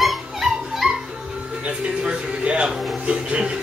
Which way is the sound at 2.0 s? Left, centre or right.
Right.